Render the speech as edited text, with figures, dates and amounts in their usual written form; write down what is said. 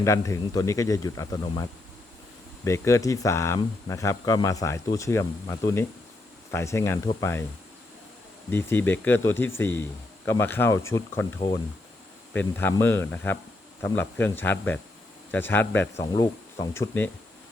ดันถึงตัวนี้ก็จะหยุดอัตโนมัติ เบรกเกอร์ที่3นะครับก็มาสายตู้เชื่อมมาตู้นี้ สายใช้งานทั่วไป DC เบรกเกอร์ตัวที่ 4 ก็มาเข้าชุด control เป็น timer นะครับสำหรับเครื่องชาร์จแบตจะชาร์จแบต2ลูก 2 ชุดนี้